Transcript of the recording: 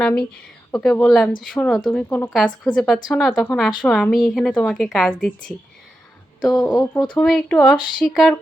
আমি ওকে বললাম যে শোনো, তুমি কোনো কাজ খুঁজে পাচ্ছ না, তখন আসো, আমি এখানে তোমাকে কাজ দিচ্ছি। তো ও প্রথমে একটু অস্বীকার।